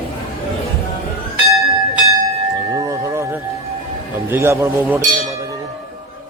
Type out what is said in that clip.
જૂનો સરો છે. આમ જગ્યા પણ બહુ મોટી છે માતાજીની.